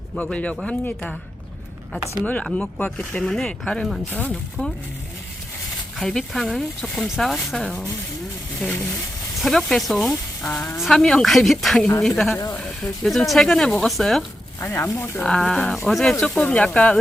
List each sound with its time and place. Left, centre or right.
0.2 s speech: centre
2.2 s speech: centre
4.1 s speech: centre
6.0 s speech: centre
9.4 s speech: centre
14.6 s speech: left
15.2 s speech: centre
15.7 s speech: centre
16.2 s speech: centre